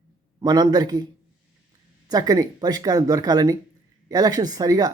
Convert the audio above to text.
మనందరికీ చక్కని పరిష్కారం దొరకాలని, ఎలక్షన్స్ సరిగా.